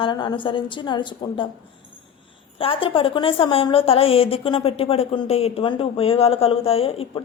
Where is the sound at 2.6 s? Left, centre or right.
Left.